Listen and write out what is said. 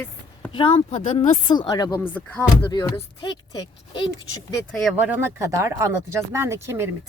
Rampada nasıl arabamızı kaldırıyoruz, tek tek en küçük detaya varana kadar anlatacağız. Ben de kemerimi